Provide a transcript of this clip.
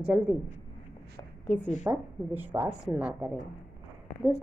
जल्दी किसी पर विश्वास ना करें। दोस्तों।